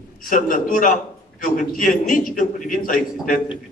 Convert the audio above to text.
Semnătura pe o hârtie nici în privința existenței.